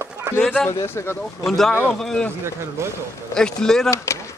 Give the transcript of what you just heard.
Leder. Weil der ist ja gerade auch Und da auch, Alter. Da sind ja keine Leute auch. Echte Leder.